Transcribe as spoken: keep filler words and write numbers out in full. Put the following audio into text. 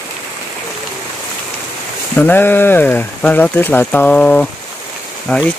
Nó nè, ban đó tiếp lại tao à ít.